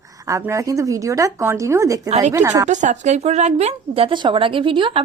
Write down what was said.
আপনারা কিন্তু ভিডিওটা কন্টিনিউ দেখতে থাকবেন আর একটু ছোট্ট সাবস্ক্রাইব করে রাখবেন যাতে সবার আগে ভিডিও।